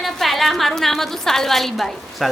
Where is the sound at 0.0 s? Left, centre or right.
Centre.